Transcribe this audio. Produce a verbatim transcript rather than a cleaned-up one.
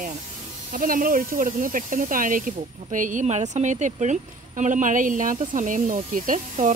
അപ്പോൾ നമ്മൾ ഒഴിച്ചു കൊടുക്കുന്നത് പെട്ടെന്ന് താഴേക്ക് പോകും. അപ്പോൾ ഈ മഴ സമയത്ത് എപ്പോഴും നമ്മൾ മഴയില്ലാത്ത സമയം നോക്കിയിട്ട്.